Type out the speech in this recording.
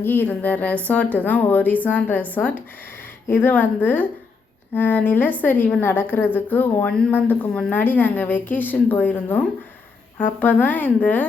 இருந்த ரெசார்ட்டு தான் ஒரிசான் ரெசார்ட். இது வந்து நிலச்சரிவு நடக்கிறதுக்கு 1 மந்த்துக்கு முன்னாடி நாங்கள் வெக்கேஷன் போயிருந்தோம். அப்போ தான் இந்த